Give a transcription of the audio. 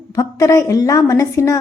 ಭಕ್ತರ ಎಲ್ಲ ಮನಸ್ಸಿನ.